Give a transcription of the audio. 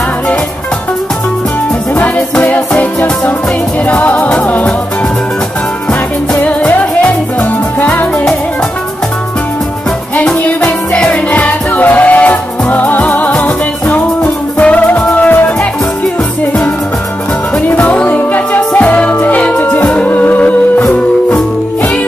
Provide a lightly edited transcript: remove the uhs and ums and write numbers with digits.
It. 'Cause I might as well say just don't think at all. I can tell your head is overcrowded, and you've been staring at the wall. There's no room for excuses when you've only got yourself to answer to.